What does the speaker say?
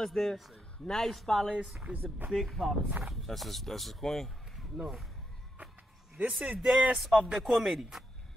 The nice palace is a big palace. That's his queen? No. This is dance of the comedy.